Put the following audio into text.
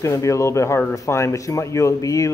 Going to be a little bit harder to find, but you'll be